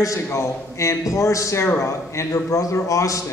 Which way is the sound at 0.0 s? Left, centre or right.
Left.